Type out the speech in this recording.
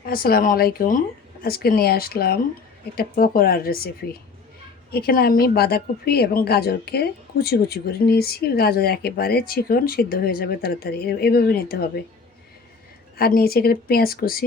আসসালামু আলাইকুম। আজকে নিয়ে আসলাম একটা পকোড়ার রেসিপি। এখানে আমি বাঁধাকপি এবং গাজরকে কুচি কুচি করে নিয়েছি। গাজর একেবারে চিকন, সিদ্ধ হয়ে যাবে তাড়াতাড়ি, এভাবে নিতে হবে। আর নিয়েছি এখানে পেঁয়াজ কুচি।